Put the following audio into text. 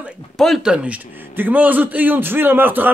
פועל'ט ער נישט. די גמרא זאגט עיון תפילה מאכט דאך א.